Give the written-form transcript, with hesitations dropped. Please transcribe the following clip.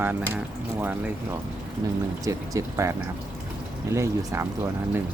านนะฮะเมื่อวานเลขที่ออก11778นะครับ มีเลขอยู่ 3 ตัวนะ1